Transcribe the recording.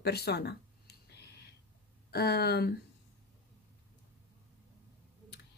Persoana.